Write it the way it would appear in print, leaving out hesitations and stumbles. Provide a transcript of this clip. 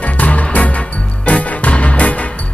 (no speech)